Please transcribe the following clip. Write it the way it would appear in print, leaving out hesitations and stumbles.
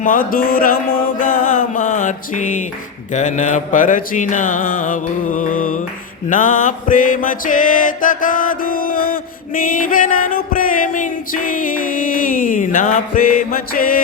మధురముగా మార్చి ఘనపరచినావు. నా ప్రేమ చేత కాదు, నీవే నన్ను ప్రేమించి, నా ప్రేమ.